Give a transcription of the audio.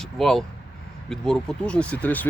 Вал відбору потужності, три.